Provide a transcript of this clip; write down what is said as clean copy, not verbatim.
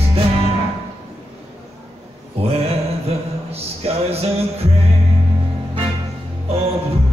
Where the skies are gray or blue.